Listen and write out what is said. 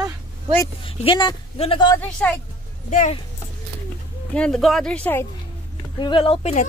Wait, you gonna go other side. There. Gonna go other side. We will open it.